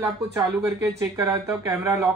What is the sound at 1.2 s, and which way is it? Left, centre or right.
Speech, centre.